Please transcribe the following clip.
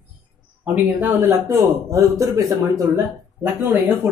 அப்படிங்கிறது தான் வந்து லக்னோ, அதாவது உத்தரப்பிரதேச மாநிலத்தில் உள்ள லக்னோட ஏர்போர்ட்.